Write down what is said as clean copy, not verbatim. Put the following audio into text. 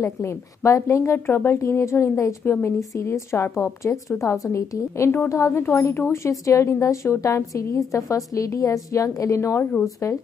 Acclaim by playing a troubled teenager in the HBO miniseries Sharp Objects 2018. In 2022, she starred in the Showtime series The First Lady as young Eleanor Roosevelt.